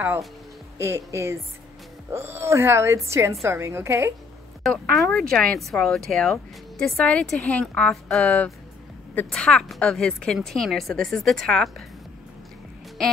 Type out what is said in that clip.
How it is, how it's transforming, okay? So our giant swallowtail decided to hang off of the top of his container. So this is the top.